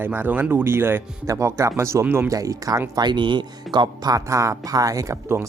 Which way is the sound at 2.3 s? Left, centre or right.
Right.